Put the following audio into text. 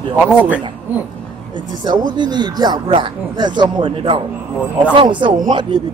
Ɔno pɛ. Nti sɛ wode ne redi agorɔ a, na ɛsɛ ɔmo ani da hɔ. Ɔfa ho sɛ wo ho adeɛ bi.